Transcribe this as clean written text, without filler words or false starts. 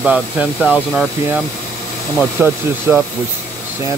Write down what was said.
About 10,000 RPM. I'm gonna touch this up with sand.